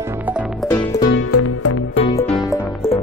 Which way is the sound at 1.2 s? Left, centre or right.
Left.